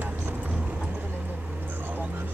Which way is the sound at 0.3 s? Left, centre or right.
Right.